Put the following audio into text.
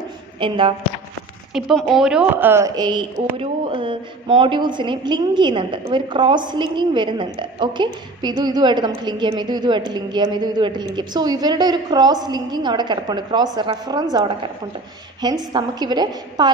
എന്താ, ഇപ്പം ഓരോ മോഡ്യൂൾസിനെയും ലിങ്ക് ചെയ്യുന്നുണ്ട്, ഒരു ക്രോസ് ലിങ്കിങ് വരുന്നുണ്ട്. ഓക്കെ, അപ്പോൾ ഇതും ഇതുമായിട്ട് നമുക്ക് ലിങ്ക് ചെയ്യാം, ഇതും ഇതുമായിട്ട് ലിങ്ക് ചെയ്യാം, ഇതും ഇതുമായിട്ട് ലിങ്ക് ചെയ്യാം. സോ ഇവരുടെ ഒരു ക്രോസ് ലിങ്കിങ് അവിടെ കിടപ്പുണ്ട്, ക്രോസ് റെഫറൻസ് അവിടെ കിടപ്പുണ്ട്. ഹെൻസ് നമുക്കിവരെ പല